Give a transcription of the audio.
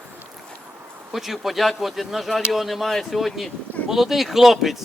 Хочу подякувати, на жаль, його немає сьогодні. Молодий хлопець.